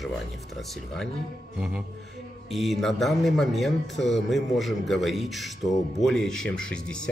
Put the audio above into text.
Проживания в Трансильвании. И на данный момент мы можем говорить, что более чем 60